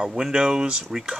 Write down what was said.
Windows